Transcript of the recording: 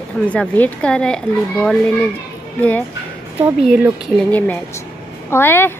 Hamza wait कर रहा है, अली बॉल लेने गया है, तो अब ये लोग खेलेंगे मैच। ओए।